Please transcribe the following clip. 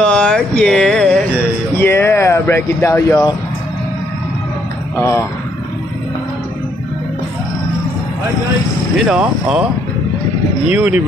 Yeah. Yeah, break it down, yo. Oh. Hi guys. You know, oh. Universe.